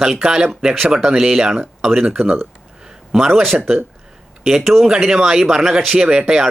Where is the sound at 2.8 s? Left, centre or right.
Centre.